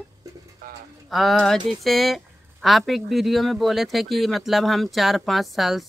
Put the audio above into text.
जैसे आप एक वीडियो में बोले थे कि मतलब हम 4-5 साल।